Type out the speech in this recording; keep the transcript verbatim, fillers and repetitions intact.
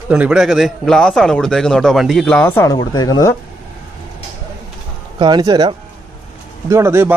ഇതുണ്ട് ഇവിടെയൊക്കെ ദേ ഗ്ലാസ് ആണ് കൊടുത്തേക്കുന്നത് കേട്ടോ. വണ്ടിക്ക് ഗ്ലാസ് ആണ് കൊടുത്തേക്കുന്നത്. കാണിച്ചു തരാം. ഇതുകൊണ്ട്.